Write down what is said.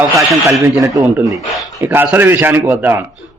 అవకాశం కల్పించినట్లు ఉంటుంది. ఇక అసలు విషయానికి వద్దాం.